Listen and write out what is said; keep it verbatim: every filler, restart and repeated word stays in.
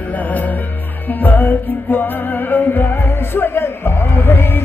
ลามากยิ่งกว่าอะไรช่วยกันต่อให้